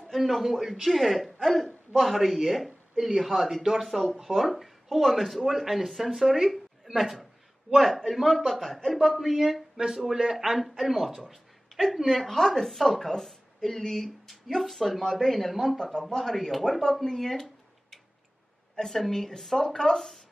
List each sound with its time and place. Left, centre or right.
0.3 s speech: centre
0.8 s a woman's voice: centre
8.9 s a man's voice: centre
10.8 s speech: centre
11.2 s a sound: centre
12.1 s a woman's voice: centre
15.8 s a woman's voice: centre
18.8 s a woman's voice: centre